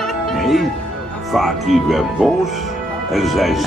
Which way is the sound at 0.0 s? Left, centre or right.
Centre.